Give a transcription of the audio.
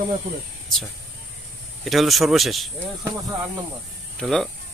আচ্ছা, এটা হলো সর্বশেষ। 8 নম্বর। এটা হলো।